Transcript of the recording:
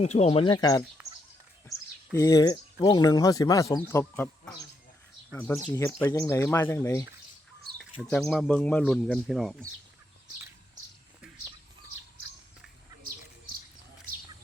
ช่วงบรรยากาศ ที่วงหนึ่งเขาสิมาสมทบครับ เพิ่นสิเฮ็ดไปจังไดมาจังได จังมาเบิ่งมาลุ้นกันพี่น้อง